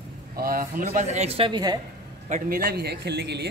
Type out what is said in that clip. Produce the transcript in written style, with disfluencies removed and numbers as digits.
और हम लोग पास एक्स्ट्रा भी है, बट मेला भी है खेलने के लिए।